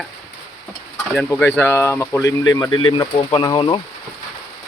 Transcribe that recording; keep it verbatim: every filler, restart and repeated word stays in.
Yan po guys, uh, makulimlim, madilim na po ang panahon, no.